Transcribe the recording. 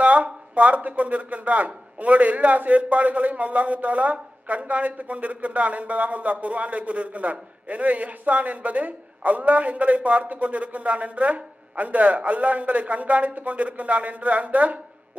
அல்லாஹ் பார்த்து கொண்டிருக்கின்றான், உங்களுடைய எல்லா செயற்பாடுகளையும் அல்லாஹு தாலா கண்காணித்துக் கொண்டிருக்கின்றான் என்பதாக அல்லாஹ் குர்ஆனிலே கூறியிருக்கின்றான். எனவே இஹ்சான் என்பது அல்லாஹ் எங்களை பார்த்து கொண்டிருக்கின்றான் என்ற அந்த, அல்லாஹ் எங்களை கண்காணித்துக் கொண்டிருக்கின்றான் என்ற அந்த